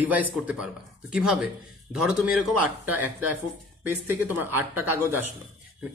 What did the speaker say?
Revise করতে পারবা। তো কিভাবে? ধরো তুমি এরকম একটা A4 page থেকে তোমার 8টা কাগজ আসলো, তুমি।